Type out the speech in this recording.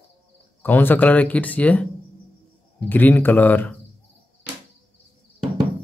कौन सा कलर है किड्स ये? Green colour.